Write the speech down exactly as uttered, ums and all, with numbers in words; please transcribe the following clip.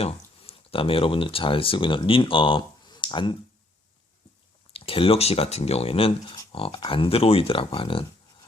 그 다음에 여러분들 잘 쓰고 있는 린, 어, 안, 갤럭시 같은 경우에는 어, 안드로이드라고 하는.